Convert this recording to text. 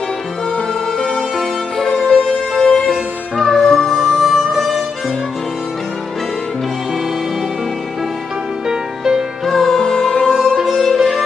(no speech)